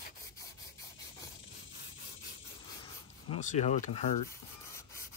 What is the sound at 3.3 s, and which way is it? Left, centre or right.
Speech, left.